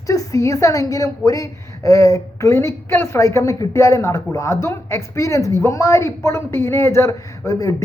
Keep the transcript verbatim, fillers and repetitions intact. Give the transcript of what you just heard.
സീസണെങ്കിലും ഒരു ക്ലിനിക്കൽ സ്ട്രൈക്കറിന് കിട്ടിയാലേ നടക്കുള്ളൂ. അതും എക്സ്പീരിയൻസ്. ഇവന്മാരിപ്പോഴും ടീനേജർ.